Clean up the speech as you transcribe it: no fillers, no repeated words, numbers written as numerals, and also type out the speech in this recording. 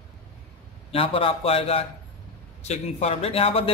यहाँ पर आपको आएगा checking for update. यहाँ पर।